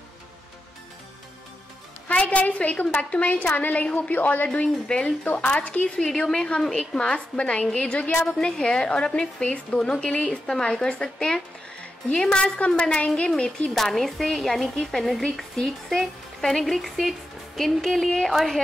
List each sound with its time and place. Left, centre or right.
2.0 s a woman's voice: left
4.8 s a woman's voice: left
6.3 s speech: centre
7.3 s a woman's voice: left
13.7 s speech: centre